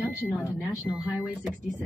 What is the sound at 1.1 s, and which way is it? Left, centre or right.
Speech, centre.